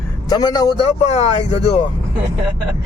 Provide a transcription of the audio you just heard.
તમે ના હું તો ભાઈ જોજો.